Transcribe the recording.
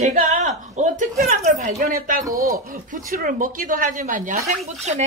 제가 특별한 걸 발견했다고 부추를 먹기도 하지만 야생 부추네.